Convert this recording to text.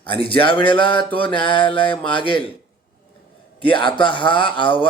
आणि ज्या वेळेला तो न्यायालय मागेल की आता हा अहवाल.